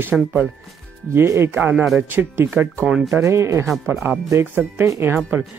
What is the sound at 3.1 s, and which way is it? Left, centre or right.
Speech, right.